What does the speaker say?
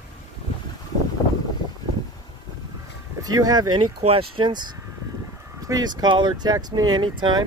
If you have any questions, please call or text me anytime.